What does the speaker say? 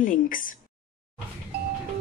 Links.